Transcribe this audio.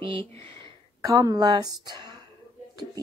Become last. To be.